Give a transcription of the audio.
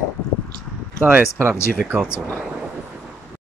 To jest prawdziwy kocur.